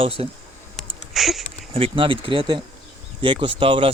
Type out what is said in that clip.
Вікна відкрите. Я якось став раз.